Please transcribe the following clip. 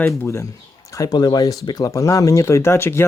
Хай буде. Хай поливає собі клапана, мені той датчик. Я